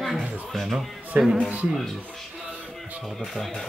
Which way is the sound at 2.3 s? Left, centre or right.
Right.